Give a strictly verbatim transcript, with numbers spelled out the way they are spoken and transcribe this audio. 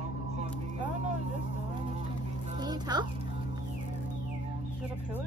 I don't know what it is though. I don't understand. Can you tell? Is it a pillar?